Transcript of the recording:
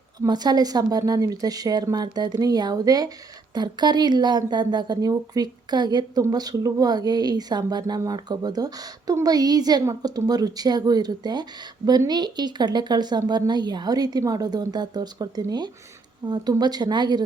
ಮಸಾಲೆ ಸಾಂಬಾರನ್ನ ನಿಮ್ಮ ಜೊತೆ ಶೇರ್ ಮಾಡ್ತಾಯಿದ್ದೀನಿ. ಯಾವುದೇ ತರಕಾರಿ ಇಲ್ಲ ಅಂತ ಅಂದಾಗ ನೀವು ಕ್ವಿಕ್ಕಾಗಿ ತುಂಬ ಸುಲಭವಾಗಿ ಈ ಸಾಂಬಾರನ್ನ ಮಾಡ್ಕೋಬೋದು. ತುಂಬ ಈಸಿಯಾಗಿ ಮಾಡ್ಕೊ ತುಂಬ ರುಚಿಯಾಗೂ ಇರುತ್ತೆ. ಬನ್ನಿ, ಈ ಕಡಲೆಕಾಳು ಸಾಂಬಾರನ್ನ ಯಾವ ರೀತಿ ಮಾಡೋದು ಅಂತ ತೋರಿಸ್ಕೊಡ್ತೀನಿ. ತುಂಬ ಚೆನ್ನಾಗಿರುತ್ತೆ.